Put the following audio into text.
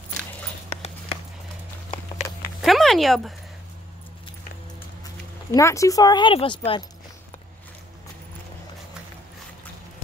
Come on, Yob. Not too far ahead of us, bud.